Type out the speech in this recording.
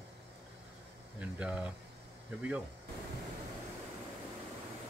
And here we go.